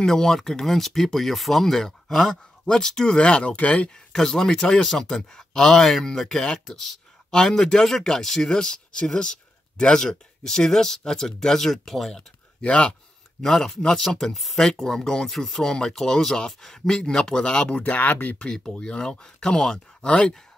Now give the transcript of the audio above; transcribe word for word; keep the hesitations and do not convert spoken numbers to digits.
To want to convince people you're from there, huh? Let's do that, okay? Because let me tell you something. I'm the cactus. I'm the desert guy. See this? See this? Desert. You see this? That's a desert plant. Yeah. Not a, not something fake where I'm going through throwing my clothes off, meeting up with Abu Dhabi people, you know? Come on. All right?